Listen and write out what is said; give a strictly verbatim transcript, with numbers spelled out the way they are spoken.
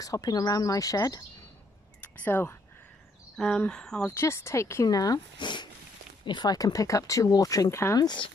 Hopping around my shed. So um, I'll just take you now, if I can pick up two watering cans.